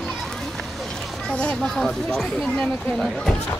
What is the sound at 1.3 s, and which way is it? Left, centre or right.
Speech, centre.